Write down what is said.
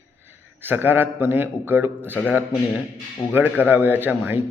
सकारात्मकपणे उघड करावयाच्या माहिती.